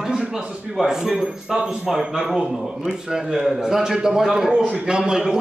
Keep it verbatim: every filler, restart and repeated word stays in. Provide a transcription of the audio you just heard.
Дуже класно співають, вони статус мають народного. Ну і все. Е, да. Значить, давайте на Запрошуйте, ми майбутнє.